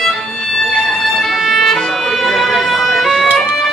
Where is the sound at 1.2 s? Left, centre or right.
Centre.